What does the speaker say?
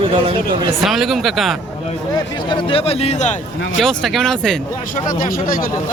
আসসালামু আলাইকুম কাকা, কি অবস্থা, কেমন আছেন?